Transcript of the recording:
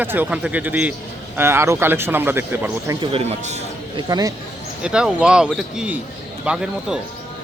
আছে, ওখান থেকে যদি আরও কালেকশন আমরা দেখতে পারবো। Thank you very much. এখানে এটা ওয়াও, এটা কি বাঘের মতো?